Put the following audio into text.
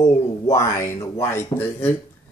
Wine, white.